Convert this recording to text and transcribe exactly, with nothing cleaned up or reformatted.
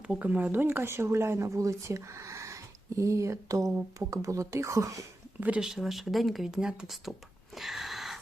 Поки моя донька ще гуляє на вулиці, і то поки було тихо, вирішила швиденько відзняти вступ.